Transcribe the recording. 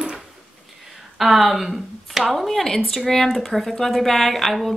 Follow me on Instagram, The Perfect Leather Bag. I will